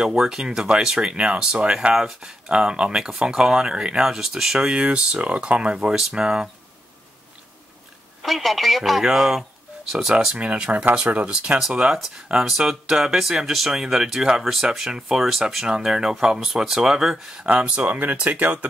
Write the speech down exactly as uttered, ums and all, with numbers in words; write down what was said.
A working device right now. So I have, um, I'll make a phone call on it right now just to show you. So I'll call my voicemail. Please enter your There we go. So it's asking me to enter my password. I'll just cancel that. Um, so uh, basically I'm just showing you that I do have reception, full reception on there, no problems whatsoever. Um, so I'm gonna take out the